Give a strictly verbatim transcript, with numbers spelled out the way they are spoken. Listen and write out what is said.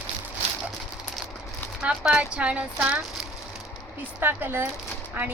हा पहा, छान असा पिस्ता कलर आणि.